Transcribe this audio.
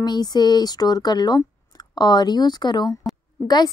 में इसे स्टोर कर लो और यूज़ करो। गाइस।